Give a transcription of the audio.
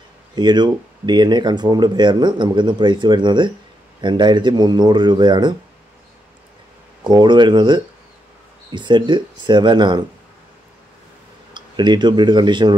ഈ ഒരു DNA confirmed പെയറിന് നമുക്കിന്ന് പ്രൈസ് വരുന്നത് 2300 രൂപയാണ്. കോഡ് വരുന്നത് Z7 ആണ്. Ready to breed condition.